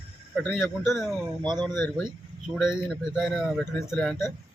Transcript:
పెట్టనీయకుంటే నేను మాధవన్న దగ్గరికి పోయి చూడే ఈయన పెద్ద ఆయన పెట్టనిస్తలే అంటే.